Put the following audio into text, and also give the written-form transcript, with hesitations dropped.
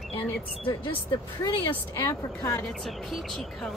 And it's just the prettiest apricot. It's a peachy color.